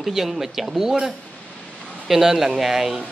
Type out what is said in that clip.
Cái dân mà chợ búa đó, cho nên là ngài.